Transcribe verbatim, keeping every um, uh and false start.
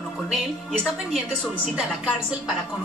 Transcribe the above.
Con él y está pendiente su visita a la cárcel para conocer.